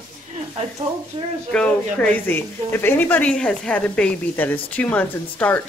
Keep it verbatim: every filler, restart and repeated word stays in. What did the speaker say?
I told Cherish Go already, I'm like, crazy. If anybody has had a baby that is two months and start